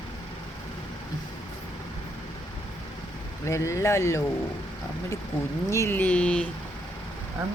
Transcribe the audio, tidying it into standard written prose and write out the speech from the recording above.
വെള്ളമല്ലോ, നമ്മുടെ കുഞ്ഞില്ലേ.